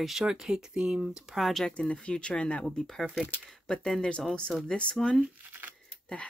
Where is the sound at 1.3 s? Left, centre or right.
Centre.